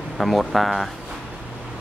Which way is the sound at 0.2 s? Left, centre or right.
Centre.